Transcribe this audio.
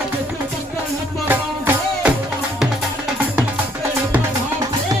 پکڑ پرونٹھے۔